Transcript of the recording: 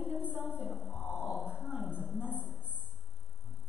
Himself in all kinds of messes.